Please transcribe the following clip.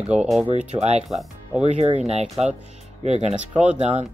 Go over to iCloud. Over here in iCloud, you're gonna scroll down.